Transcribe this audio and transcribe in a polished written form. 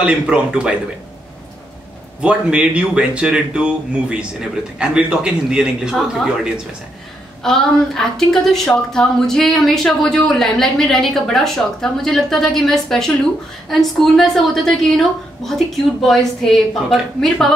Impromptu, by the way. What made you venture into movies and everything? And we'll talk in Hindi and English both, क्योंकि audience वैसा है। Acting का तो शौक था मुझे हमेशा, वो जो लाइमलाइट में रहने का बड़ा शौक था। मुझे लगता था कि मैं स्पेशल हूँ। एंड स्कूल में ऐसा होता था कि बहुत ही क्यूट बॉयज थे। पापा, मेरे पापा।